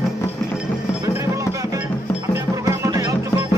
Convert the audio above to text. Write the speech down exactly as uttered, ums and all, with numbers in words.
भितरी बोलो पे आपे आपे प्रोग्राम नोडे एहब चुकाव।